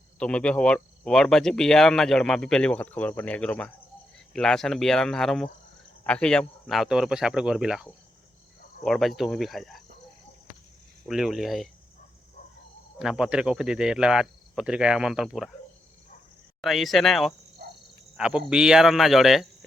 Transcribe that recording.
તો મેં બી વડ બાજુ બિયારણના જળમાં બી પહેલી વખત ખબર પડી એગ્રોમાં. એટલે આ છે ને બિયારણ હારો આખી જામ ને આવતા વર્ષ પછી આપણે ઘર બી લાખો. વડ બાજુ તો બી ખાઈ જા ઉલી ઉલી હે ના પત્રિકા ઓફી દીધી, એટલે આ પત્રિકા આમંત્રણ પૂરા. એ છે ને આપો બિયારણના જડે.